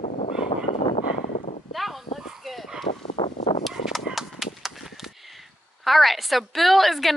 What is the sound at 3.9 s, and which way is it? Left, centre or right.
Horse, centre.